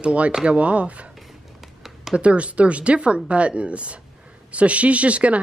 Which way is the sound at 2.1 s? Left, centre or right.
Right.